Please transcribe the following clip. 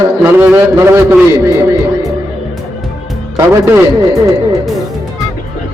41,000. కాబట్టి.